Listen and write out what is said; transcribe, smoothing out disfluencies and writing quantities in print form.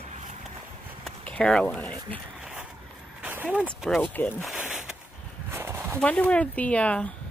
Caroline. That one's broken. I wonder where the